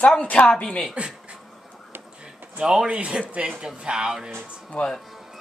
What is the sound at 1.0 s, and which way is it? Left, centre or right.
Speech, right.